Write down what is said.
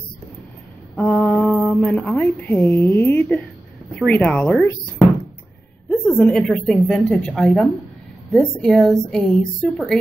And I paid $3. This is an interesting vintage item. This is a Super